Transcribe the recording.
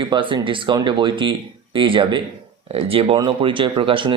Percent ডিসকাউন্টে বইটি পেয়ে যাবে, যে বর্ণপরিচয় প্রকাশনী।